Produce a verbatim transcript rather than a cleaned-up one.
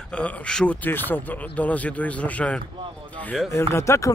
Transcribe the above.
Šut isto dolazi do izražaja. Jel na takav